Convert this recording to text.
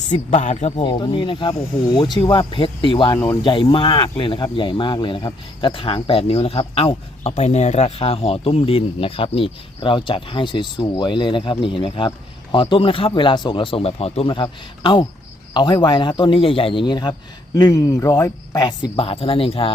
10 บาทครับผมต้นนี้นะครับโอ้โหชื่อว่าเพชรติวานนท์ใหญ่มากเลยนะครับ ใหญ่มากเลยนะครับ กระถาง 8 นิ้วนะครับ เอาไปในราคาห่อตุ้มดินนะครับ นี่เราจัดให้สวยๆเลยนะครับ นี่เห็นไหมครับห่อตุ้มนะครับ เวลาส่งเราส่งแบบห่อตุ้มนะครับ เอาให้ไวนะครับต้นนี้ใหญ่ๆอย่างนี้นะครับ180 บาทเท่านั้นเองครับ